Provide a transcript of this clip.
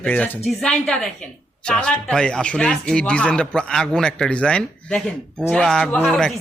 পেয়ে যাচ্ছেন। ডিজাইনটা দেখেন, কালারটা। ভাই, আসলে এই ডিজাইনটা পুরো আগুন একটা ডিজাইন। দেখেন, পুরো আগুন।